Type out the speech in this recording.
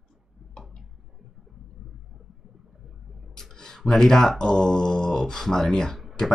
Una lira o... Uf, madre mía.